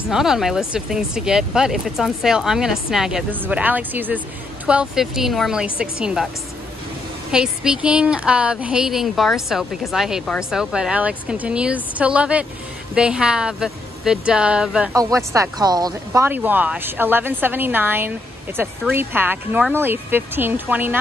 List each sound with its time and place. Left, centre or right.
0.1 s a woman's voice: centre
7.2 s a woman's voice: centre